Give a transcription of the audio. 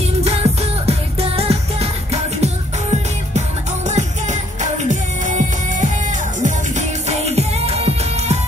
심장 소리를 따라가. 커지는 울림. Oh my, oh my god, oh yeah. Let me hear you say yeah.